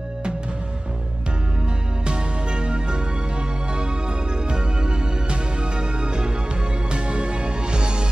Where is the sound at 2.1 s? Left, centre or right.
Right.